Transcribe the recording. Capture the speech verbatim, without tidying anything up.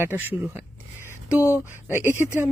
শুরু হয়। তো এক্ষেত্রে আমি।